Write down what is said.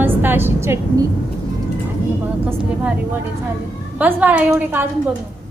मस्त अशी चटणी. आणि हे बघा कसले भारी वडे झाले. बस बाळा, एवढे का अजून बनवू?